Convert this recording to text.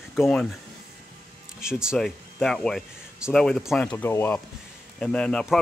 Going, I should say, that way. So that way the plant will go up. And then probably